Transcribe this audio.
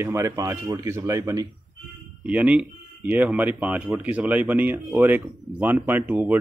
हमारे 5 वोल्ट की सप्लाई बनी, यानी ये हमारी 5 वोल्ट की सप्लाई बनी है और एक 1.2 वोल्ट।